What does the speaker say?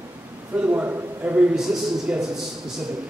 Furthermore, every resistance gets its specific